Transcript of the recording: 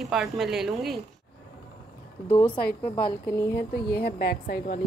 Part में ले लूँगी। दो साइड पे बालकनी है, तो ये है बैक साइड वाली।